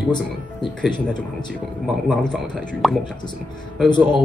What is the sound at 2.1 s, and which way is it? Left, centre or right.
Speech, centre.